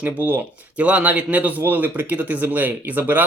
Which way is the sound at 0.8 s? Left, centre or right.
Right.